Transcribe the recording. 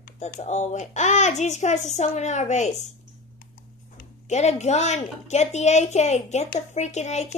That's all we... Ah, Jesus Christ, there's someone in our base. Get a gun. Get the AK. Get the freaking AK.